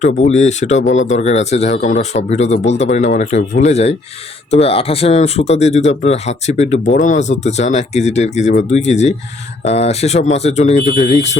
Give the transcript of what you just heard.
বলি, সেটাও বলা দরকার আছে। যাই হোক, আমরা সব ভিডিওতে বলতে পারি না, অনেকটা ভুলে যাই। তবে 28 mm সুতা দিয়ে যদি আপনারা হাত ছিপে একটু বড় মাছ ধরতে চান, 1 কেজি, 1.5 কেজি বা 2 কেজি, সেসব মাছের জন্য কিন্তু একটু রিস্ক।